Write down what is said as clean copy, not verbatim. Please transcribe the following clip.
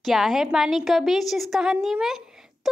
क्या है पानी का बीज इस कहानी में? तो